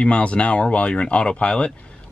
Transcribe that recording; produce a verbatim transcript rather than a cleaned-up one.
Miles an hour while you're in autopilot.